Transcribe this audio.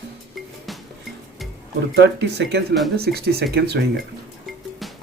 ஒரு 30 செகண்ட்ஸ்லேருந்து 60 செகண்ட்ஸ் வைங்க.